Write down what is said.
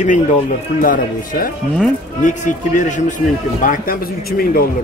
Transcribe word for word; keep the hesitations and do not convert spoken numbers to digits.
Ming dollar pullari bo'lsa, Nexia ikki berishimiz mumkin. Bankdan biz uch ming dollar.